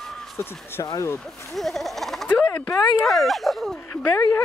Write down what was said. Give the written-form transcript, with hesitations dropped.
Such a child. Do it! Bury her! Bury her!